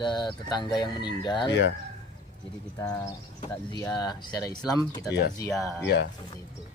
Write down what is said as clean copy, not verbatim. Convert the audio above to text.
Ada tetangga yang meninggal. Iya. Jadi kita takziah secara Islam, kita takziah. Seperti itu.